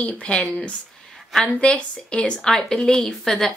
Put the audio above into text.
Pins. And this is, I believe, for the